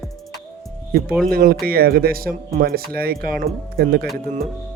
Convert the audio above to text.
ഇപ്പോൾ നിങ്ങൾക്ക് ഏകദേശം മനസ്സിലായി കാണും എന്ന് കരുതുന്നു.